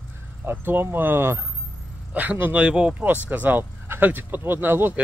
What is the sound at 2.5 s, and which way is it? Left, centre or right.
Speech, centre.